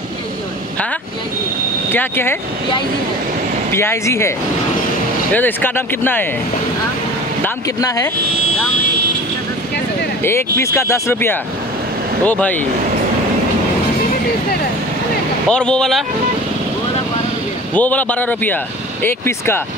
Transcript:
हाँ, क्या क्या है? PIG है। ये तो इसका दाम कितना है? दाम कितना है? एक पीस का 10 रुपया। ओ भाई, और वो वाला? वो वाला 12 रुपया एक पीस का।